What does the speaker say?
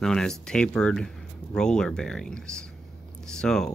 Known as tapered roller bearings. So